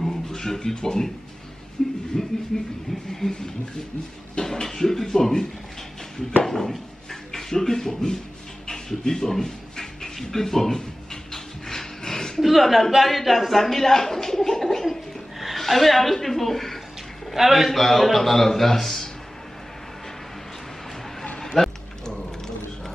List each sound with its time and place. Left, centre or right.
0.3 s speech: left
1.8 s a man's voice: centre
8.6 s dog: centre
10.1 s a man's voice: centre
12.0 s a sound: left
12.4 s speech: centre
13.6 s a sound: centre
15.5 s speech: centre
17.4 s a man's voice: centre
17.6 s a man's voice: centre
21.5 s speech: centre